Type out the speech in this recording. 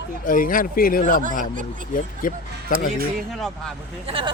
ไอ้งานฟรีหรือล้อมผ้ามันเก็บสังกะสี ตีขึ้นรอบผ่านเมื่อคืน